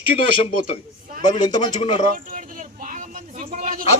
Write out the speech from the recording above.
దోషం పోతుంది. వీడు ఎంత మంచిగా ఉన్నాడు రా.